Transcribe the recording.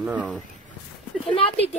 No. Can that be?